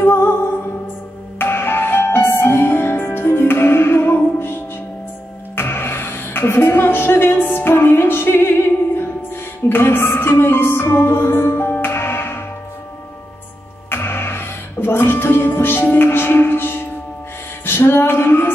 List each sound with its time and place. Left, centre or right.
0.0 s music: left
1.4 s music: left
5.6 s music: left
13.8 s music: left